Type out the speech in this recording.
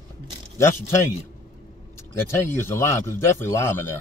That's the tangy. That tangy is the lime, because there's definitely lime in there.